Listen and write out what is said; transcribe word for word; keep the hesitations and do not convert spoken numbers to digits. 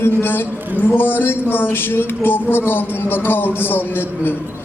Mübarek naaşı toprak altında kaldı zannetme.